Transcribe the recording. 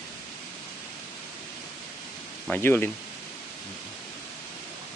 Maju Lin.